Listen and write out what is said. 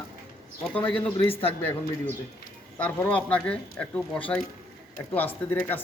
প্রথমে কিন্তু রিচ থাকবে এখন ভিডিওতে, তারপরেও আপনাকে একটু বসাই, একটু আস্তে ধীরে কাজ।